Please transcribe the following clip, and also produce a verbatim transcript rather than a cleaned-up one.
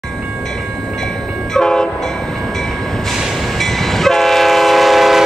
(no speech)